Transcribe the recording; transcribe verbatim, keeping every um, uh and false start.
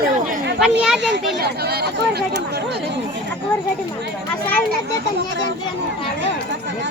પણ ન્યા જઈને પી લેવાનું. અકબર ગાડીમાં, અકબર ગાડીમાં આ સાહેબ નથી દેતા, ન્યા જઈને પીવાનું. ચાલે.